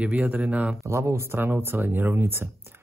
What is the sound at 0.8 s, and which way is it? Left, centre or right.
Speech, right.